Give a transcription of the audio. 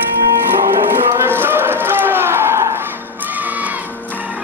それそれそれ。